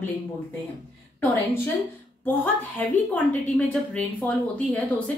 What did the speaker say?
बोलते हैं। टोरेंशियल, बहुत हैवी क्वांटिटी में जब रेनफॉल होती है तो उसे